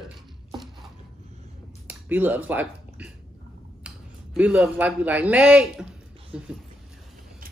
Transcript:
B Love's life. B Love's life be like, Nate.